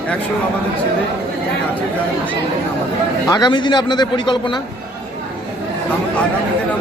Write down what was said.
100 আমাদের ছেলে আছে যারা সংগঠন আমাদের। আগামী দিনে আপনাদের পরিকল্পনা? আগামী দিন।